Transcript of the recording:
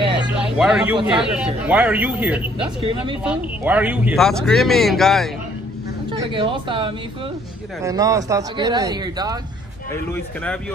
Why are you here? Why are you here? Don't scream at me, fool. Why are you here? Stop screaming, guy. I'm trying to get hostile at me, fool. I know, stop screaming. Get out of here, dog. Hey, Luis, can I have you?